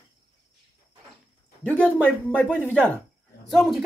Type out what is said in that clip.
Do you get my point, vijana? So.